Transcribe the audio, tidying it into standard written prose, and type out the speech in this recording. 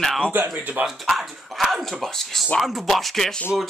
Now. You got me Tobuscus. I'm Tobuscus. Well, I'm Tobuscus.